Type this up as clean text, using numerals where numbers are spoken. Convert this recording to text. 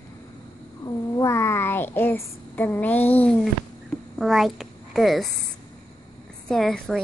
Why is the mane like this? Seriously.